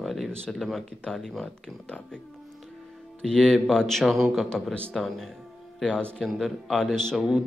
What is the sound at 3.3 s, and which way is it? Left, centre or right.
Speech, centre.